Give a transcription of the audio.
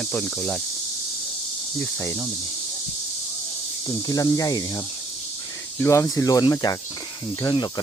ต้นเกาลัด อยู่ใส่เนาะบัดนี้ ต้นที่ลำไยนี่ครับ รวมสิโลนมาจากเทิงแล้วก็